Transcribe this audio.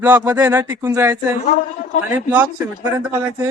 Blog मध्ये ना टिकून राहायचंय आणि ब्लॉग शेवटपर्यंत बघायचंय.